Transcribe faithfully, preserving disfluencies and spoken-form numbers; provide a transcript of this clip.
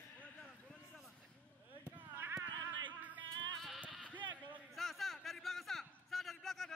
Bola jalan, bola jalan. Sa, sa, dari belakang, sa. Sa, dari belakang.